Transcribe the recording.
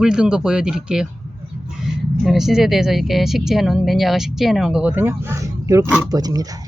물든 거 보여드릴게요. 신세대에서 이렇게 식재해 놓은 매니아가 식재해 놓은 거거든요. 이렇게 이뻐집니다.